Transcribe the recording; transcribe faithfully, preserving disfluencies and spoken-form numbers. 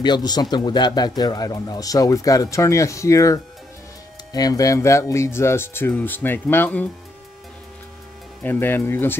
Maybe I'll do something with that back there. I don't know. So we've got Eternia here, and then that leads us to Snake Mountain. And then you can see